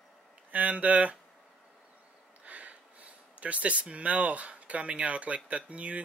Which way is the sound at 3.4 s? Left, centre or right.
Right.